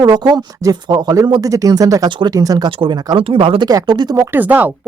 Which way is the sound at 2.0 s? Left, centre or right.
Right.